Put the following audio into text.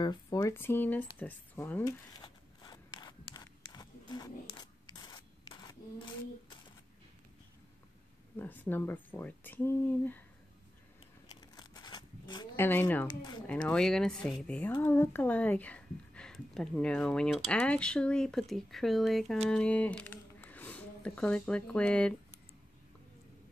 14 is this one. That's number 14. And I know what you're gonna say, they all look alike. But no, when you actually put the acrylic on it, the acrylic liquid,